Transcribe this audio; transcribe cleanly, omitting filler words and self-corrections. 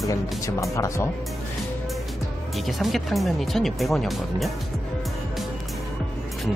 모르겠는데 지금 안 팔아서. 이게 삼계탕면이 1,600원이었거든요.